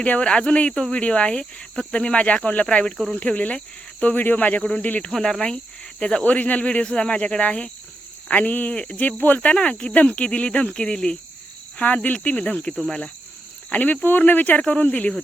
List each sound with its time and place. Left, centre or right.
0.0 s speech: centre
0.7 s cricket: centre
3.2 s speech: left
5.1 s cricket: centre
6.2 s speech: left